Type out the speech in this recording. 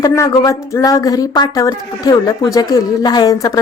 तर नागोबाला घरी पाठावर ठेवलं, पूजा केली, लहायांचा.